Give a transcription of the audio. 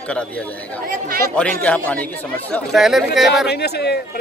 करा दिया जाएगा और इनके यहाँ पानी की समस्या। पहले भी कई बार।